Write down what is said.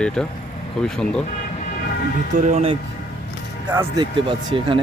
এটা খুবই সুন্দর। ভিতরে অনেক গাছ দেখতে পাচ্ছি এখানে।